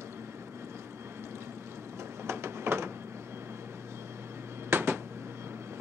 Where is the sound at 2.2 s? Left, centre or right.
Right.